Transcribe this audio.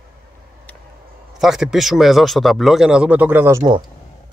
Θα χτυπήσουμε εδώ στο ταμπλό για να δούμε τον κραδασμό.